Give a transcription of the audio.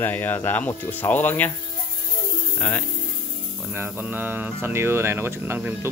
Này giá 1,6 triệu các bác nhé. Đấy. Còn con Sanyo này nó có chức năng thêm.